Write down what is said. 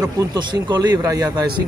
0.5 libras y hasta de 5.